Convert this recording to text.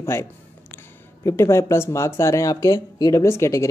55 plus marks आ रहे हैं आपके EWS category.